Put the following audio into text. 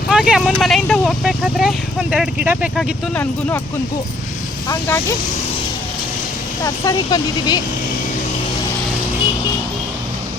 ಹಾಗೆ ಅಮ್ಮನ ಮನೆಯಿಂದ ಹೋಗ್ಬೇಕಾದ್ರೆ ಒಂದೆರಡು ಗಿಡ ಬೇಕಾಗಿತ್ತು ನನಗೂ ಅಕ್ಕನಿಗೂ. ಹಂಗಾಗಿ ನರ್ಸರಿಗೆ ಬಂದಿದ್ದೀವಿ.